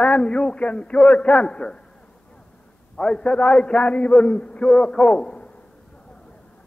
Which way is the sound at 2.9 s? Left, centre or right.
Centre.